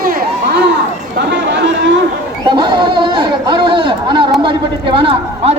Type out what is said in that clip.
வாணா, தம்பி வாணா. ஆனா ரொம்ப அடிபட்டுச்சு, வேணாம். மாடு.